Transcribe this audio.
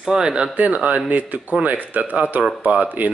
Fine, and then I need to connect that other part in.